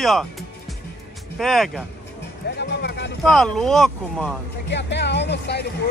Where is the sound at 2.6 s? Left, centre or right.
Left.